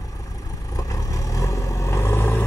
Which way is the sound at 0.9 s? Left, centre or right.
Left.